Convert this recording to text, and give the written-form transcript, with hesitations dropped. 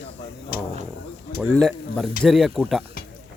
ಒಳ್ಳೆ ಭರ್ಜರಿಯ ಕೂಟ.